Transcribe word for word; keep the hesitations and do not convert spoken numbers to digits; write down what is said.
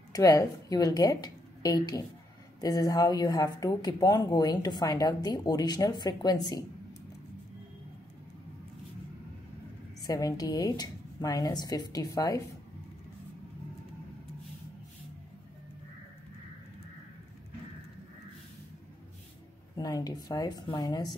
twelve, you will get eighteen. This is how you have to keep on going to find out the original frequency. seventy-eight minus fifty-five, ninety-five minus